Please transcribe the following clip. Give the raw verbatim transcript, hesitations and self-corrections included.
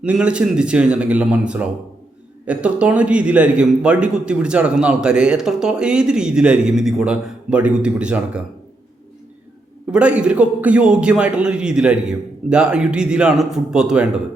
നിങ്ങൾ ചിന്തിച്ചു കഴിഞ്ഞിട്ടുണ്ടെങ്കിൽ മനസ്സിലാവും എത്രത്തോളം രീതിയിലായിരിക്കും വടി കുത്തി പിടിച്ച് നടക്കുന്ന ആൾക്കാർ എത്രത്തോളം ഏത് രീതിയിലായിരിക്കും ഇതിൽ കൂടെ വടി കുത്തി പിടിച്ച് നടക്കുക. ഇവിടെ ഇവർക്കൊക്കെ യോഗ്യമായിട്ടുള്ള രീതിയിലായിരിക്കും. ഇതാ ഈ രീതിയിലാണ് ഫുട്പാത്ത് വേണ്ടത്.